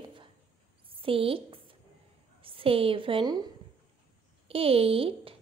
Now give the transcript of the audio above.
6, 7, 8.